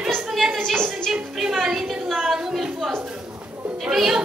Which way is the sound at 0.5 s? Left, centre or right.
Centre.